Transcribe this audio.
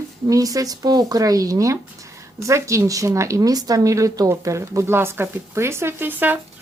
Місяць по Україні закінчена і місто Мелітополь. Будь ласка, підписуйтеся.